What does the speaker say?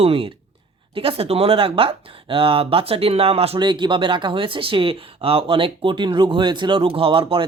ঠিক আছে, তো মনে রাখবা বাচ্চাটির নাম আসলে কিভাবে রাখা হয়েছে, সে অনেক কঠিন রোগ হয়েছিল, রোগ হওয়ার পরে।